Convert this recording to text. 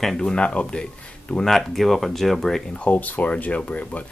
Do not update. Do not give up a jailbreak in hopes for a jailbreak. But